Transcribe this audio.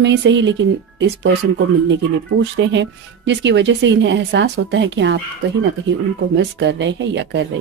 में ही सही, लेकिन इस पर्सन को मिलने के लिए पूछ रहे हैं, जिसकी वजह से इन्हें एहसास होता है कि आप कहीं ना कहीं उनको मिस कर रहे हैं या कर रही।